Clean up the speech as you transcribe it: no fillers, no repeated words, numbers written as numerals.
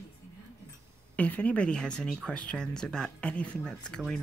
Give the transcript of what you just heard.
If anybody has any questions about anything that's going